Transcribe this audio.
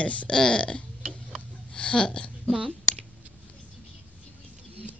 Huh. Mom?